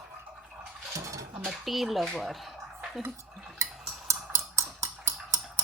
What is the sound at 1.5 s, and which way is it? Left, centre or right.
Speech, centre.